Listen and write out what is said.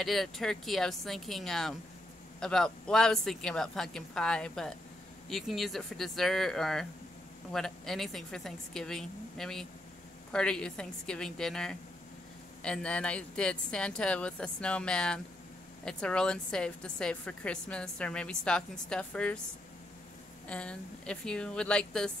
I did a turkey. I was thinking about pumpkin pie, but you can use it for dessert or anything for Thanksgiving. Maybe part of your Thanksgiving dinner. And then I did Santa with a snowman. It's a roll and save to save for Christmas, or maybe stocking stuffers. And if you would like this